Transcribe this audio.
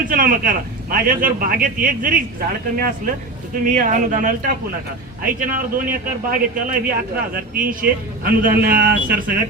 पंचनामा करा. माझ्या जर बागेत एक जरी झाड कमी असलं तर तुम्ही या अनुदानाला टाकू नका. आईच्या नावावर 2 एकर बाग आहे, त्याला बी 11,300 अनुदान सरसकट.